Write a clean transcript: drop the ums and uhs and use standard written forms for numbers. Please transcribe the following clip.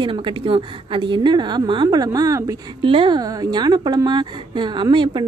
நம்ம கட்டிக்குவோம். அது என்னடா மாம்பழமா அப்படி இல்லை ஞானப்பழமா அம்மையப்பன்.